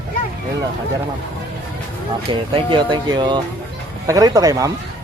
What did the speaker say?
Hello, hajar ma'am. Okay, thank you, thank you. Taga rito kay ma'am?